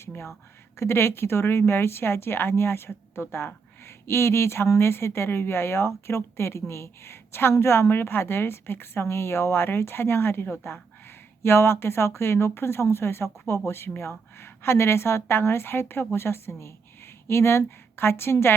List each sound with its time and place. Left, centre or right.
0.8 s a woman's voice: left